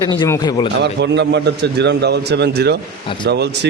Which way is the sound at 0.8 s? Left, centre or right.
Right.